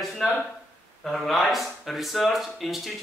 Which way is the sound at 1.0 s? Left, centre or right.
Centre.